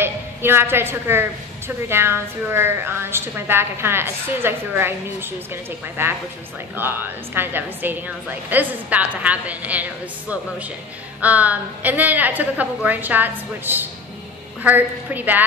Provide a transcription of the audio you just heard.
You know, after I took her down, threw her, she took my back. I kind of, as soon as I threw her, I knew she was going to take my back, which was like, oh, it was kind of devastating. I was like, this is about to happen, and it was slow motion. And then I took a couple groin shots, which hurt pretty bad.